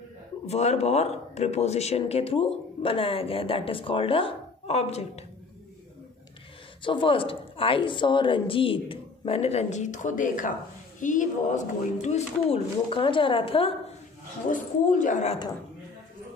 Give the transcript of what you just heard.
Verb और preposition के through बनाया गया, that is called a object. So first, I saw Ranjeet, मैंने रंजीत को देखा। He was going to school, वो कहाँ जा रहा था? वो स्कूल जा रहा था।